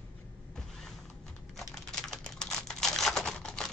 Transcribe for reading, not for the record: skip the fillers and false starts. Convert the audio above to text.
(no speech)